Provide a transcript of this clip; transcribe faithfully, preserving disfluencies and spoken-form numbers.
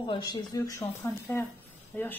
Chez eux que je suis en train de faire. D'ailleurs,